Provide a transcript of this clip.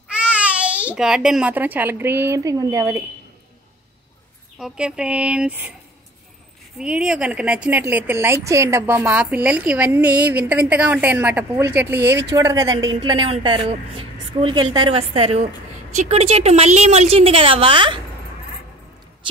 Garden మాత్రం చాలా గ్రీనరీగా ఉంది అవది. Okay friends, video కనుక నచ్చినట్లయితే లైక్ చేయండి అబ్బా. మా పిల్లలకి ఇవన్నీ వింత వింతగా ఉంటాయన్నమాట. పువ్వుల చెట్లు ఏవి చూడరు కదండి, ఇంట్లోనే ఉంటారు, స్కూల్కి వెళ్తారు వస్తారు. చిక్కుడు చెట్టు మళ్ళీ మొలిచింది కదవ్వా.